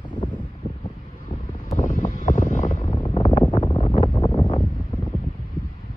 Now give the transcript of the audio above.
(no speech)